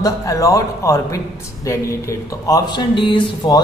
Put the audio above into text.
The allowed orbits radiated. तो option D is false.